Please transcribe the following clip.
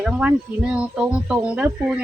รางวัลที่หนึ่งตรงตรงๆเด้อปู่